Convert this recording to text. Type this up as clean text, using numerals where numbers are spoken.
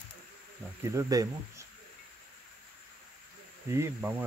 Aquí los vemos. Y vamos